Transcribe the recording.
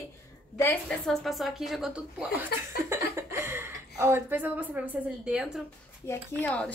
10 pessoas passou aqui e jogou tudo pro alto. Ó, depois eu vou mostrar pra vocês ali dentro. E aqui, ó,